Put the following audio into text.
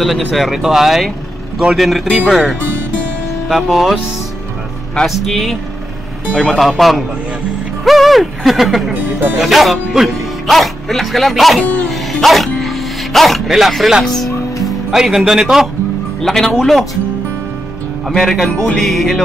Dala niyo, sir, ito ay Golden Retriever. Tapos, Husky. Ay, matapang. Kasi ito. Uy! Ah! Relax ka lang, dito. Relax, relax. Ay, ganda nito. Laki ng ulo. American Bully. Hello.